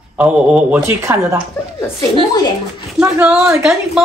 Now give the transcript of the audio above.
啊，我去看着他。水墨一点嘛。那个，赶紧帮。